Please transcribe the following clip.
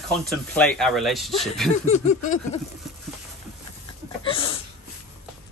Contemplate our relationship.